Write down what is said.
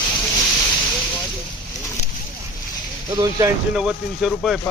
280, 90, 300 रुपये.